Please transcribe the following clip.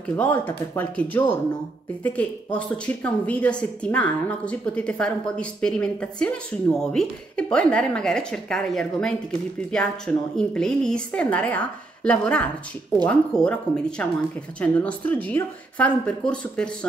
Volta, per qualche giorno. Vedete che posto circa un video a settimana, no? Così potete fare un po' di sperimentazione sui nuovi e poi andare magari a cercare gli argomenti che vi più piacciono in playlist e andare a lavorarci, o ancora, come diciamo anche facendo il nostro giro, fare un percorso personale.